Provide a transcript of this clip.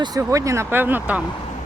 Сьогодні, напевно, там.